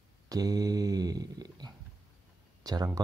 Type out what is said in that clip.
Oke. Jarang.